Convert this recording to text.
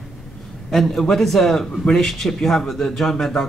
And what is the relationship you have with the John Mad Dog